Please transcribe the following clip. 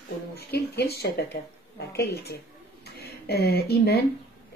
والمشكل ديال الشبكة هكا قلتي. ايمان.